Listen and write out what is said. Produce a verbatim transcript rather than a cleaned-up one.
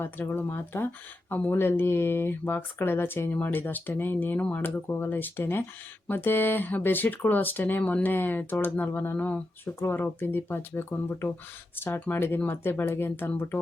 ಪಾತ್ರೆಗಳು ಮಾತ್ರ ಆ ಮೂಲೆಯಲ್ಲಿ ಬಾಕ್ಸ್ಗಳೆಲ್ಲ ಚೇಂಜ್ ಮಾಡಿದ್ದು ಅಷ್ಟೇ, ಇನ್ನೇನು ಮಾಡೋದಕ್ಕೆ ಹೋಗಲ್ಲ, ಇಷ್ಟೇ. ಮತ್ತು ಬೆಡ್ಶೀಟ್ಗಳು ಅಷ್ಟೇ, ಮೊನ್ನೆ ತೊಳೆದ್ನಲ್ವ ನಾನು, ಶುಕ್ರವಾರ ಉಪ್ಪಿನ ದೀಪ ಹಚ್ಚಬೇಕು ಅಂದ್ಬಿಟ್ಟು ಸ್ಟಾರ್ಟ್ ಮಾಡಿದ್ದೀನಿ ಮತ್ತೆ ಬೆಳಗ್ಗೆ ಅಂತ ಅಂದ್ಬಿಟ್ಟು.